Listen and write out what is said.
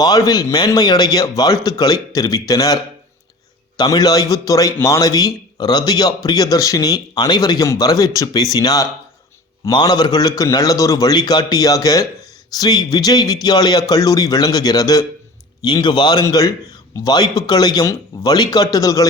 வாழ்வில் மேன்மையடைய வாழ்த்துக்களை தெரிவித்தனர். தமிழாய்வுத்துறை மாணவி ரதியா பிரியதர்ஷினி அனைவரையும் வரவேற்று பேசினார். மாணவர்களுக்கு நல்லதொரு வழிகாட்டியாக ஸ்ரீ விஜய் வித்யாலயா கல்லூரி விளங்குகிறது. இங்கு வாருங்கள், வாய்ப்புகளையும் வழிகாட்டுதல்களையும்.